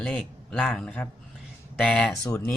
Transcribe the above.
เลขล่างนะครับ แต่สูตรนี้